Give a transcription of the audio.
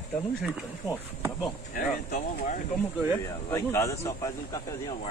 Tá no jeito, tá no ponto. Tá bom. É, a gente toma amargo. Toma dois, é? Lá em casa só faz um cafezinho amargo.